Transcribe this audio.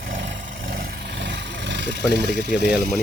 Set பண்ணி முடிக்கிறதுக்கு எப்படியும் 7 மணி.